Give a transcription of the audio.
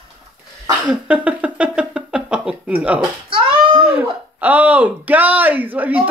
Oh no. Oh! Oh, guys, what have you